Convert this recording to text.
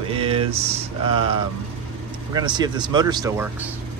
Is we're gonna see if this motor still works.